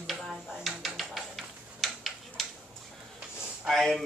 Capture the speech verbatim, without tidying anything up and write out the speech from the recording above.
Divide by negative eleven. I'm.